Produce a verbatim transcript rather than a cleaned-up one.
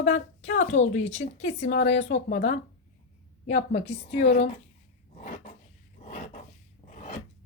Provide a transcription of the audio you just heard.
Ben kağıt olduğu için kesimi araya sokmadan yapmak istiyorum.